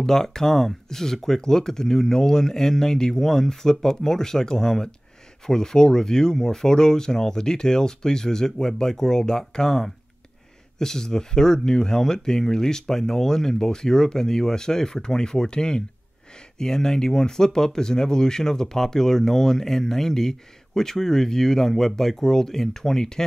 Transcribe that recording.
.com. This is a quick look at the new Nolan N91 flip-up motorcycle helmet. For the full review, more photos, and all the details, please visit webbikeworld.com. This is the third new helmet being released by Nolan in both Europe and the USA for 2014. The N91 Flip-Up is an evolution of the popular Nolan N90, which we reviewed on WebBikeWorld in 2010.